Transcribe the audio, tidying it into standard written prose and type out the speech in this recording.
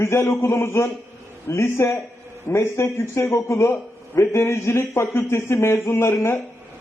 Güzel okulumuzun lise, meslek Yüksekokulu ve Denizcilik Fakültesi mezunlarını.